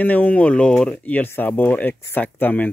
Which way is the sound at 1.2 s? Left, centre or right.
Left.